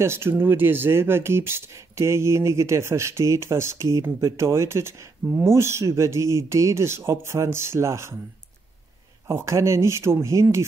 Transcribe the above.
Dass du nur dir selber gibst, derjenige, der versteht, was geben bedeutet, muss über die Idee des Opferns lachen. Auch kann er nicht umhin, die